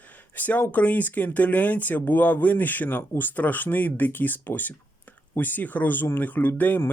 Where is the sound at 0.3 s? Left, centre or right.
Left.